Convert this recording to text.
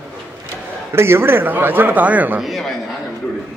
എടാ എവിടെയാടാ? രാജേട്ടൻ താഴെയാണോ? ഞാൻ കണ്ടുപിടിക്കും.